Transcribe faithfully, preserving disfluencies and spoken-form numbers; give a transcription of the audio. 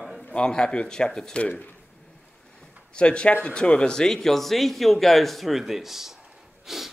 I'm happy with chapter two. So chapter two of Ezekiel, Ezekiel goes through this.